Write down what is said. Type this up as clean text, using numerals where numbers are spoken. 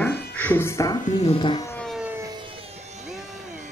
Szósta minuta.